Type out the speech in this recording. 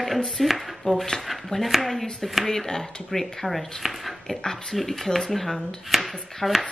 In soup, but whenever I use the grater to grate carrot, it absolutely kills my hand because carrots